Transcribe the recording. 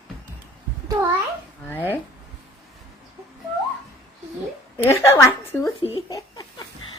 One, two, three. 1 2 3.